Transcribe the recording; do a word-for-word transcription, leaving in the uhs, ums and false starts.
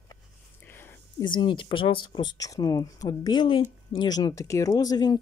Извините, пожалуйста, просто чихнула. Вот белый, нежно такие розовенькие.